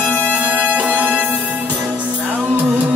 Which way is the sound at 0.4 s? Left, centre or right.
Right.